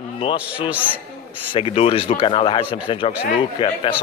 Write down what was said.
Nossos seguidores do canal da Rádio 100% Jogos Sinuca, peço.